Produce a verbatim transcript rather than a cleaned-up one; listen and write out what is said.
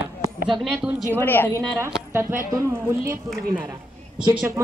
जगण्यातून जीवन घडविणारा, तत्वातून मूल्य फुलविणारा शिक्षक.